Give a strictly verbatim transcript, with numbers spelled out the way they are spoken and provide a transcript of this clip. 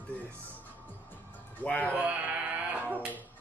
This. Wow.